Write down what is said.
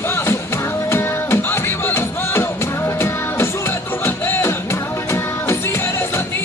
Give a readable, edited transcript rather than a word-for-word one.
Vaso. Arriba las manos. Sube tu bandera. Si eres latino.